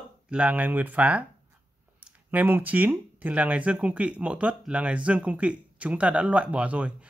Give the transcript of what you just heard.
Là ngày nguyệt phá. Ngày mùng 9 thì là ngày dương cung kỵ, Mậu Tuất là ngày dương cung kỵ, chúng ta đã loại bỏ rồi.